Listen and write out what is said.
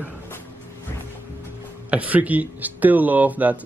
I freaky still love that